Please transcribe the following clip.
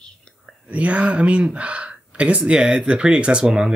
Yeah, I mean, I guess, yeah, it's a pretty accessible manga.